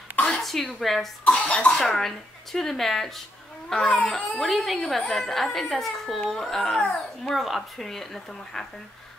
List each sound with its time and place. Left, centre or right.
0.4 s a woman's voice: centre
1.2 s cough: left
1.8 s speech: centre
4.4 s speech: centre